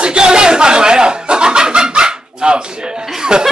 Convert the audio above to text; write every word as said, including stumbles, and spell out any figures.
Manuel! Oh shit.